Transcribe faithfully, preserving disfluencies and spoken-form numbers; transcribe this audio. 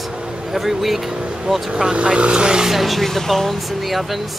Every week, Walter Cronkite, the twentieth Century, The Bones in the Ovens.